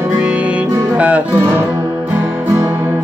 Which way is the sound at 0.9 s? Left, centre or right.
Centre.